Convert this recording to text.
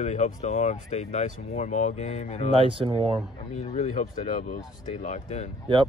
Really helps the arm stay nice and warm all game. And nice and warm. I mean, it really helps that elbow stay locked in. Yep.